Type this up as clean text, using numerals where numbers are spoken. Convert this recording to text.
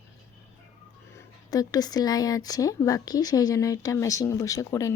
তো একটু সেলাই আছে বাকি, সেই জন্য এটা মেশিনে বসে করে।